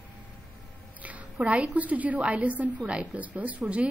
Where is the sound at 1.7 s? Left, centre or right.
Right.